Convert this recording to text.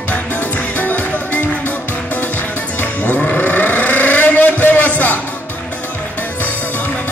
Remontez-moi ça.